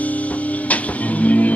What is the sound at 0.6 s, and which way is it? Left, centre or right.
Music, left.